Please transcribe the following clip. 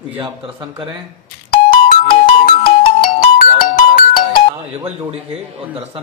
ये आप दर्शन करें। ये श्री महाराज का यहाँ युगल जोड़ी के और दर्शन।